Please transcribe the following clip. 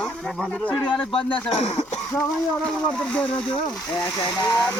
సుడిగాలి బంద్ చేస్తాడు.